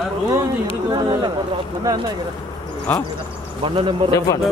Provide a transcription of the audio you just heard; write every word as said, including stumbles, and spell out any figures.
చెప్పండి.